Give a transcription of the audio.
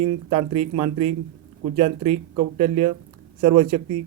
तांत्रिक, मांत्रिक, कुजांत्रिक, कौटल्य, सर्वशक्ती.